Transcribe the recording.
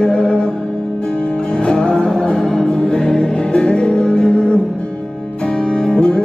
Hallelujah.